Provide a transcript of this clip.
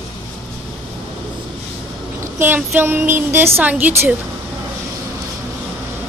I'm filming this on YouTube.